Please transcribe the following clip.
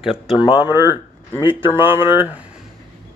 Got thermometer, meat thermometer.